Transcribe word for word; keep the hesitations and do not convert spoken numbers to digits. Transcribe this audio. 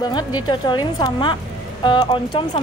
Banget dicocolin sama uh, oncom sama.